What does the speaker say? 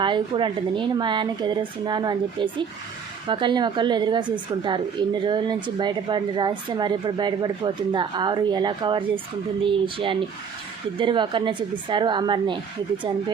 ఆయు కూడా అంటుంది, నేను మా ఆయనకి ఎదురుస్తున్నాను అని చెప్పేసి ఒకరిని ఒకళ్ళు ఎదురుగా చూసుకుంటారు. ఇన్ని రోజుల నుంచి బయటపడిన రహస్యం మరి ఇప్పుడు బయటపడిపోతుందా? ఆరు ఎలా కవర్ చేసుకుంటుంది ఈ విషయాన్ని? ఇద్దరు ఒకరినే చూపిస్తారు, అమర్నే. ఇటు చనిపోయి.